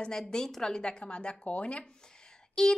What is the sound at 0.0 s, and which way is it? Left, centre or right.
Speech, centre.